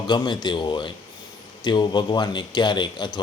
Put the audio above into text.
ગમે તે હોય, તેઓ ભગવાનને ક્યારેક અથવા.